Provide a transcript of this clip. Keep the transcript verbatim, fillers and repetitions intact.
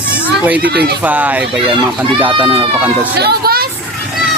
twenty twenty-five. Ayan, mga kandidata na nagpakandas siya. Hello, boss!